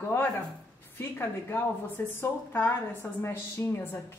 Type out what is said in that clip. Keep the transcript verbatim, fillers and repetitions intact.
Agora, fica legal você soltar essas mechinhas aqui.